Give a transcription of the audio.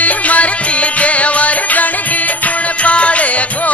मरती देवर गणगी कुण पाड़े।